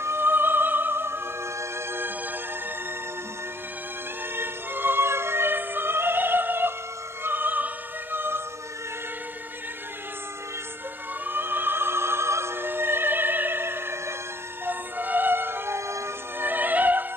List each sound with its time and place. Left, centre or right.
0.0 s music: right
4.4 s music: right
7.2 s opera: right
11.2 s opera: right
14.7 s music: right
16.4 s music: right